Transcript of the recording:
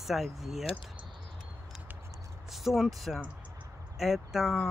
Совет. Солнце – это